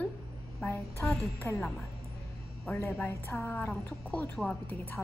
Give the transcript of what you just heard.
말차 누텔라 맛. 원래 말차랑 초코 조합이 되게 잘